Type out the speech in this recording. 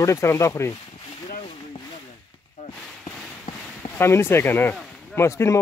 ډوډۍ په سره همدا خوري. تا مې نیسي که نه؟ ما سپین.